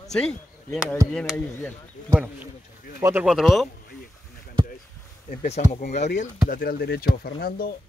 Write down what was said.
¿Sí? Bien ahí, bien ahí, bien. Bueno, 4-4-2. Empezamos con Gabriel, lateral derecho Fernando.